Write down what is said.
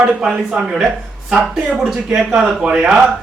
பழனிசாமியோட சட்டையை பிடிச்சி கேட்காத குறையா.